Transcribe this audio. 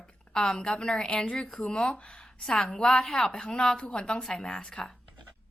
Governor Andrew Cuomo สั่งว่าถ้าออกไปข้างนอกทุกคนต้องใส่แมสค่ะ。